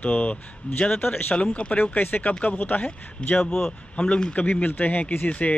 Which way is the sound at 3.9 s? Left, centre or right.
Left.